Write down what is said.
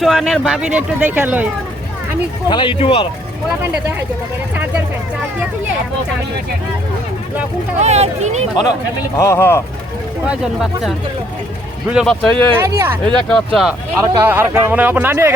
সোয়ানের ভাবির একটু দেখা লই। আমি খালা ইউটিউবার। পোলা প্যান্টটা দেখাই দেবো, এটা charger fan, charge দিয়ে দিলে চার্জ। হ্যাঁ হ্যাঁ। কয়জন বাচ্চা? দুইজন বাচ্চা, এই যে একটা বাচ্চা, আরেকটা মানে আপনার নানি।